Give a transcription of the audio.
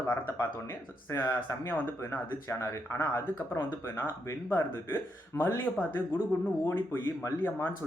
வரத்தை பார்த்தோன்னே செம்மையா வந்து பார்த்தீங்கன்னா அதிர்ச்சியானாரு. ஆனால் அதுக்கப்புறம் வந்து பார்த்தீங்கன்னா வெண்பா இருந்துட்டு மல்லியை பார்த்து குடுகுடுன்னு ஓடி போய் மல்லியம்மான்னு.